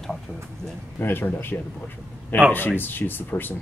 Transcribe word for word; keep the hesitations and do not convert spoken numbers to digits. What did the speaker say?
Talked to her then, and it turned out she had abortion. And Oh, really? she's she's the person.